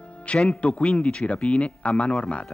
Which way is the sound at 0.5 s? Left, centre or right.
Left.